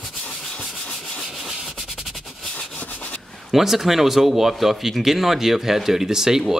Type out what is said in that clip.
Once the cleaner was all wiped off, you can get an idea of how dirty the seat was.